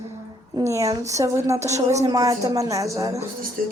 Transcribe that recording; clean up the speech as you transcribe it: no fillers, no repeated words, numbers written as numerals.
Ні, ну це видно, те, що ви знімаєте мене зараз.